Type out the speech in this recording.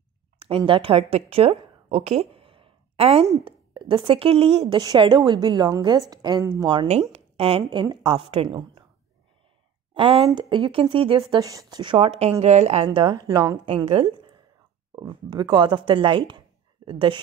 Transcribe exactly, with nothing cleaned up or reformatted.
in the third picture. Okay, and the secondly, the shadow will be longest in morning and in afternoon. And you can see this, the sh- short angle and the long angle because of the light, the